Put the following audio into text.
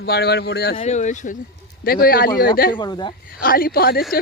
বারবার পড়ে যাচ্ছে। আরে ওই সোজা দেখ, ওই আলি, ওই দেখ আলি পা দিচ্ছে।